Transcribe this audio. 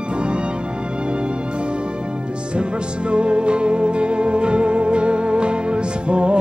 December snow is falling.